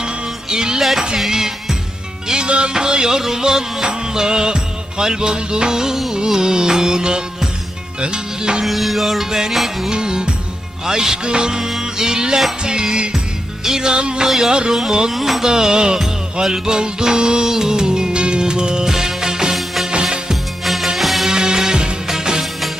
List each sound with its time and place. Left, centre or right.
0.5 s music: right
0.8 s music: centre
2.5 s music: right
8.6 s music: centre
9.9 s music: right
14.3 s music: centre
15.4 s music: right
19.5 s music: centre
19.9 s music: right
20.7 s music: centre
21.2 s music: right